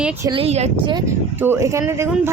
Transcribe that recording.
খেলেই যাচ্ছে। তো এখানে দেখুন।